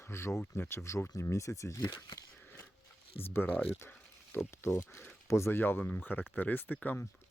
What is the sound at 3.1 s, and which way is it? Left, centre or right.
Speech, left.